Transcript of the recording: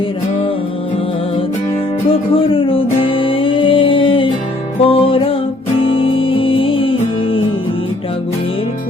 রাত, প্রখর রোদে করা পিঠ, আগুনের।